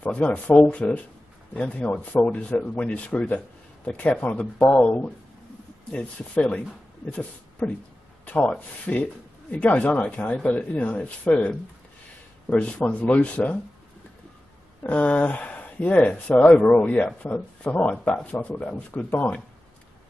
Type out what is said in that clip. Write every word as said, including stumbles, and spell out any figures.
If I was going to fault it, the only thing I would fault is that when you screw the, the cap onto the bowl, it's a fairly, it's a pretty tight fit. It goes on okay, but it, you know, it's firm, whereas this one's looser. Uh, yeah, so overall, yeah, for, for five bucks, I thought that was good buying.